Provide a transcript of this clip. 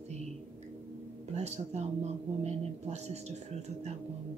thee. Blessed art thou among women, and blessed is the fruit of thy womb,